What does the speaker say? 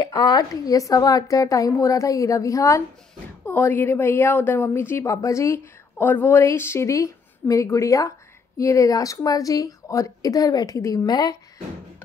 8 या 8:15 का टाइम हो रहा था। ये रविहान और ये रे भैया, उधर मम्मी जी, पापा जी, और वो रही श्री मेरी गुड़िया, ये रे राजकुमार जी, और इधर बैठी थी मैं।